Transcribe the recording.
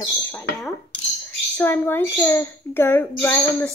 Right now. So I'm going to go right on the